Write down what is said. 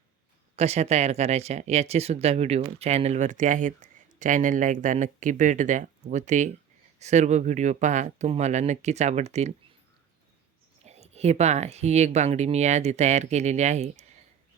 कशा तयार करायच्या याचेसुद्धा व्हिडिओ चॅनलवरती आहेत. चॅनलला एकदा नक्की भेट द्या व ते सर्व व्हिडिओ पहा, तुम्हाला नक्कीच आवडतील. हे पहा, ही एक बांगडी मी याआधी तयार केलेली आहे.